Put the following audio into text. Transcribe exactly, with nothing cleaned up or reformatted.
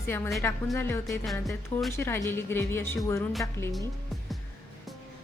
यामध्ये टाकून झाले होते. त्यानंतर थोडीशी राहिलेली ग्रेव्ही अशी वरून टाकली मी.